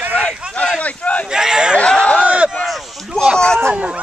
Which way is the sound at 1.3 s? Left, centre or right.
Centre.